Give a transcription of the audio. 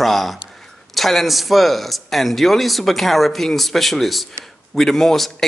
Thailand's first and the only supercar wrapping specialist with the most.